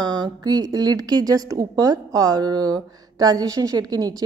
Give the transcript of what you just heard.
Lid के just ऊपर और ट्रांजिशन शेड के नीचे।